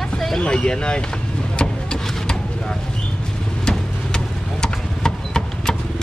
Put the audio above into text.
Bánh mì gì anh ơi? Rồi.